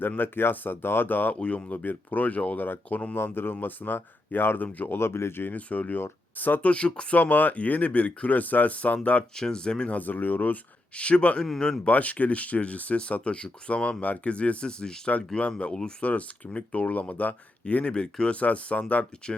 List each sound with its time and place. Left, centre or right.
0.2 s speech: left
1.4 s speech: left
1.8 s speech: left
3.2 s speech: left
4.9 s speech: left
5.5 s speech: left
6.7 s speech: left
7.2 s speech: left
9.3 s speech: centre
9.9 s speech: left
10.9 s speech: left
14.6 s speech: left
17.9 s speech: left